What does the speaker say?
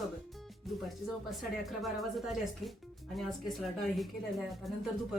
दुपारची जवळपास 11:30-12 वाजत आले असतील आणि आज केसला डाय हे केलेलं आहे. आता नंतर दुपार.